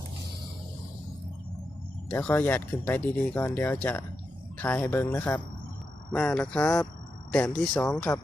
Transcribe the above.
เดี๋ยวขออนุญาตขึ้นไปดีๆก่อนเดี๋ยวจะ ถ่ายให้เบิ่งนะครับ มาแล้วครับ แต้มที่สองครับ